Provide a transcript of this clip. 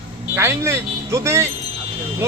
Kindly যদি।